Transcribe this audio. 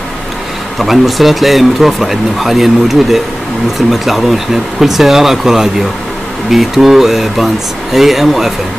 طبعا مرسلات ال AM متوفرة عندنا وحاليا موجودة، مثل ما تلاحظون احنا بكل سيارة اكو راديو ب two bands، AM و FM.